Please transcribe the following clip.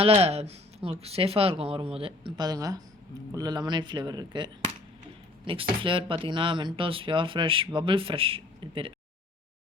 அதனால் உங்களுக்கு சேஃபாக இருக்கும் வரும்போது. பாருங்க, உள்ள லெமனேட் ஃப்ளேவர் இருக்குது. நெக்ஸ்ட் ஃப்ளேவர் பார்த்தீங்கன்னா Mentos pure fresh bubble fresh இது பேர்.